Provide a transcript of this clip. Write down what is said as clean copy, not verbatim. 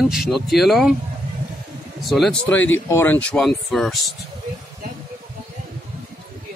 Not yellow. So let's try the orange one first.